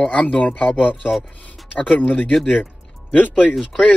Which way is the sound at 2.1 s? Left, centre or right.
Left.